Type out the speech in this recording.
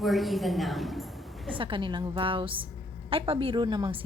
We're even now. Sa kanilang vows ay pabiro namang.